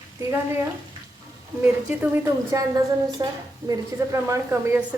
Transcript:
ती घालूया. मिरची तुम्ही तुमच्या अंदाजानुसार मिरचीचं प्रमाण कमी जास्त.